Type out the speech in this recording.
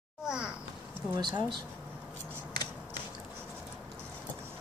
Bua's house.